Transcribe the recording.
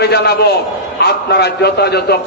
জানাবো, আপনারা যথাযথ।